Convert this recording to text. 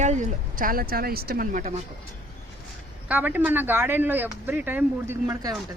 చాలా చాలా ఇష్టం అనమాట మాకు. కాబట్టి మన గార్డెన్లో ఎవ్రీ టైం బూడిద గుమ్మడికాయ ఉంటుంది.